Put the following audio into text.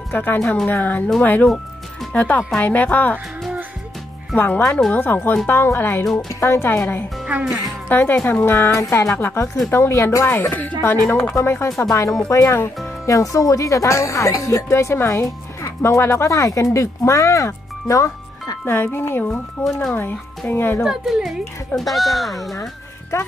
กับการทำงานรู้ไหมลูก แล้วต่อไปแม่ก็ หวังว่าหนูทั้งสองคนต้องอะไรลูกตั้งใจอะไร ทำงาน ตั้งใจทำงานแต่หลักๆก็คือต้องเรียนด้วย ตอนนี้น้องมุกก็ไม่ค่อยสบายน้องมุกก็ยังสู้ที่จะตั้งถ่ายคลิปด้วยใช่ไหมบางวันเราก็ถ่ายกันดึกมากเนาะ ไหนพี่หมิวพูดหน่อยเป็นไงลูก น้ำตาจะไหลนะ ก็